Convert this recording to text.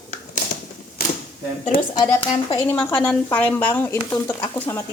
Terus ada pempek, ini makanan Palembang, itu untuk aku sama.